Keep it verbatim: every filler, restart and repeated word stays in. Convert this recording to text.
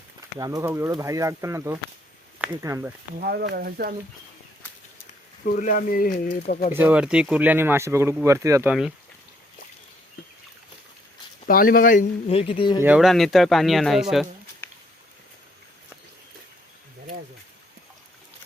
जांभूळ खाऊ एवढं भारी लागतं ना तो, एक नंबर. हा बघा, ह्याचं आम्ही कुर्ले आम्ही हे पकडतो. इथं वरती कुर्ले आणि मासे पकडू वरती जातो आम्ही. पाणी बघा हे किती हे. एवढा नितळ पाणी आहे ना इथं.